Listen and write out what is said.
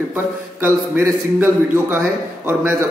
Paper कल मेरे single video का है और मैं जब।